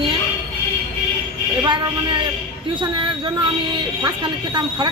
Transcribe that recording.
এবার মানে টিউশনের জন্য আমি মাঝখানে থেকে আমি ফারাক।